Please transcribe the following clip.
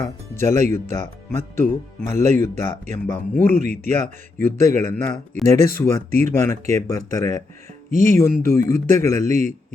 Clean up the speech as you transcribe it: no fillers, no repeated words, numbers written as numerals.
ಜಲಯುದ್ಧ ಮತ್ತು ಮಲ್ಲಯುದ್ಧ ಎಂಬ ಮೂರು ರೀತಿಯ ಯುದ್ಧಗಳನ್ನು ನಡೆಸುವ ತೀರ್ಮಾನಕ್ಕೆ ಬರ್ತಾರೆ. ಈ ಒಂದು ಯುದ್ಧಗಳಲ್ಲಿ.